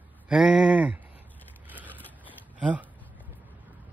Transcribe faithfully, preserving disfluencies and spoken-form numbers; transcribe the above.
แหม เอา